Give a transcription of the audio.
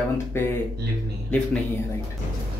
7th पे lift नहीं है, राइट।